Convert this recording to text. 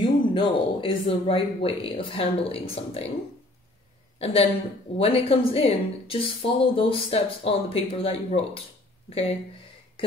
You know is the right way of handling something. And then when it comes in, just follow those steps on the paper that you wrote, okay?